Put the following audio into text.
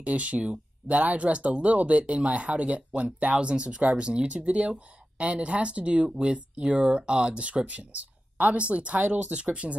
Issue that I addressed a little bit in my how to get 1,000 subscribers in YouTube video, and it has to do with your descriptions. Obviously, titles, descriptions,